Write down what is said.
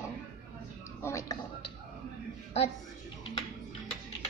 Oh my god.